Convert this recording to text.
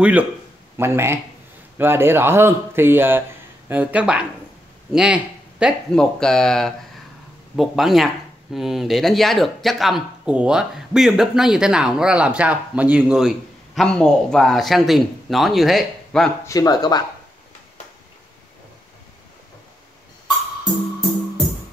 Quy luật mạnh mẽ. Và để rõ hơn thì các bạn nghe test một bản nhạc để đánh giá được chất âm của BMW nó như thế nào, nó ra làm sao mà nhiều người hâm mộ và sang tìm nó như thế. Vâng, xin mời các bạn.